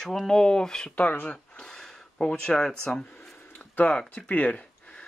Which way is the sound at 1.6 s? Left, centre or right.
Centre.